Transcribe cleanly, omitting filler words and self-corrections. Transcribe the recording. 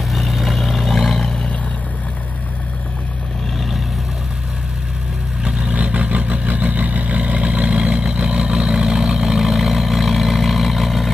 (no speech)